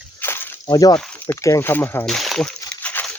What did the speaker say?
เอายอดไปแกงทำอาหาร โอ้ย